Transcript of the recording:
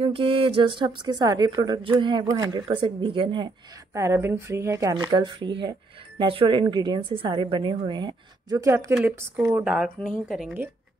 क्योंकि just herbs के सारे प्रोडक्ट जो हैं वो 100% वीगन है, पैराबिन फ्री है, केमिकल फ्री है, नेचुरल इंग्रेडिएंट्स से सारे बने हुए हैं, जो कि आपके लिप्स को डार्क नहीं करेंगे।